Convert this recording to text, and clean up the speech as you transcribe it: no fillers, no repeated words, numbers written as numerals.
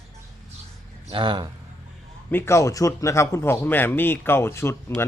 มีเก้าชุดนะครับ คุณพ่อคุณแม่มีเก้าชุดเหมือน